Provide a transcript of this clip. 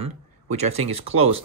which I think is closed.